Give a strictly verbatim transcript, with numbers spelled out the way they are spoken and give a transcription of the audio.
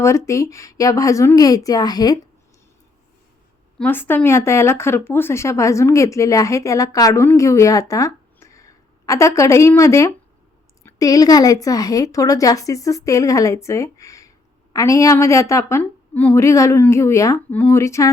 वरती या भाजून घ्यायचे आहेत. मस्त मी आता याला खरपूस अशा भाजून घेतलेल्या आहेत, याला काढून घेऊया आता. आता कढईमध्ये तेल घालायचं आहे, थोडं जास्तीचंच तेल घालायचं आहे आणि यामध्ये आता आपण मोहरी घालून घेऊया. मोहरी छान.